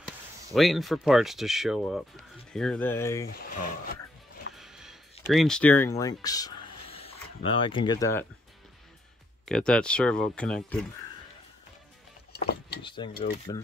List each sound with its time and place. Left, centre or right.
0.5 s speech: centre
3.3 s speech: left
4.6 s music: centre
5.3 s speech: centre
9.5 s speech: centre
12.3 s a sound: left
12.8 s cutlery: centre